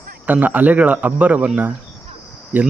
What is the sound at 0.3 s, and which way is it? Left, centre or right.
Speech, right.